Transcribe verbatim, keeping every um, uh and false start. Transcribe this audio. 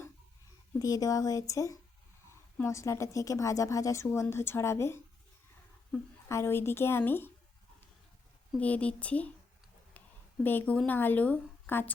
দিয়ে দেওয়া হয়েছে। মশলাটা থেকে ভাজা ভাজা সুগন্ধ ছড়াবে। আর ওইদিকে আমি দিয়ে দিচ্ছি বেগুন, আলু, কাঁচ।